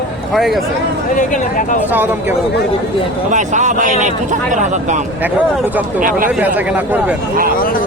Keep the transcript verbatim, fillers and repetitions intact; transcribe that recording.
হয়ে গেছে। চাওয়া দাম কেমন? ভাই, চাওয়া ভাই নাই, পঁচাত্তর হাজার দাম। এক লক্ষ পঁচাত্তর হলে বেচা কেনা করবেন।